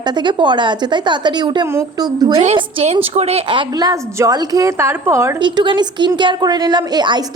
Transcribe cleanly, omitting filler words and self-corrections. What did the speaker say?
থেকে পড়া আছে, তাই তাড়াতাড়ি উঠে মুখ টুক ধুয়ে ড্রেস চেঞ্জ করে এক গ্লাস জল খেয়ে তারপর একটুখানি স্কিন কেয়ার করে নিলাম। এই আইস।